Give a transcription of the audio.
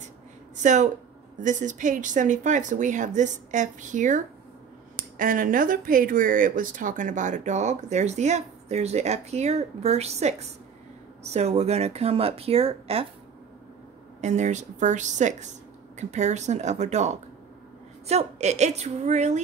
So this is page 75. So we have this F here and another page where it was talking about a dog. There's the F. There's the F here, verse 6. So we're going to come up here, F, and there's verse 6, comparison of a dog. So it's really